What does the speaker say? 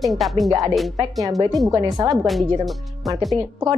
Tapi nggak ada impact-nya, berarti bukan yang salah, bukan digital marketing.